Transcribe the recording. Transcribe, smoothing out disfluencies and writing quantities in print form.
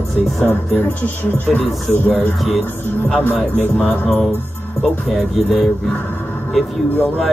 Say something, but it's a word, kid. I might make my own vocabulary. If you don't like.